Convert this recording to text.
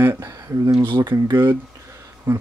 Everything was looking good. I'm going to